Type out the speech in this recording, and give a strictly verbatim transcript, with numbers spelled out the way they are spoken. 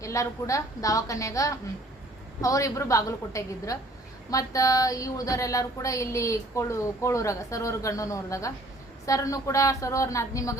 ಎಲ್ಲರೂ ಕೂಡ ದವಾಖಾನ್ಯಾಗ. ಅವರಿಬ್ಬರು ಬಾಗಲಕೋಟೆಗಿದ್ರು. ಮತ್ತು ಈ ಉಳ್ದೋರೆಲ್ಲರೂ ಕೂಡ ಇಲ್ಲಿ ಕೋಳು ಕೋಳೂರಾಗ ಸರೋವರ್ ಗಂಡನೂರ್ದಾಗ. ಸರ್ನು ಕೂಡ ಸರೋವರ್ ನಾದ್ನಿ ಮಗ.